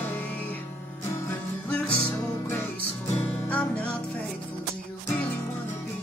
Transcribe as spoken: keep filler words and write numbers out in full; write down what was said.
But you look so graceful, I'm not faithful. Do you really wanna be?